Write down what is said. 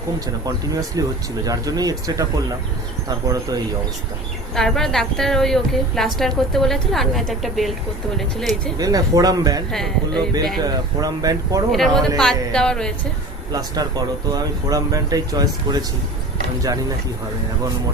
কমছে না, কন্টিনিউয়াসলি হচ্ছিল, যার জন্যই এক্সরেটা করলাম। তারপরে তো এই অবস্থা। তারপর ডাক্তার ওই ওকে প্লাস্টার করতে বলেছিল, আর নয়তো একটা বেল্ট করতে বলেছিল। এই যে বেল্ট না, ফোরাম ব্যান্ড। বললো হ্যাঁ, ওই belt, band. Forum band পরো, এটার মধ্যে পাত দেওয়া রয়েছে, প্লাস্টার করো। তো আমি ফোরাম ব্যান্ডটাই চয়েস করেছি, আমি জানি না কি হবে এখন।